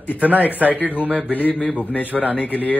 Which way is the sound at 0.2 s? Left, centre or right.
Right.